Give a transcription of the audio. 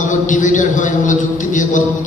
ভালো ডিবেটার হয়, ভালো যুক্তি দিয়ে কথা বলতে।